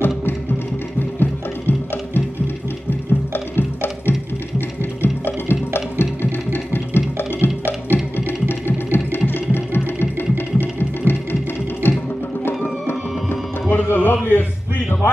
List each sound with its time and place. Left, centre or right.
1.2 s music: left
3.3 s wood block: left
4.6 s music: left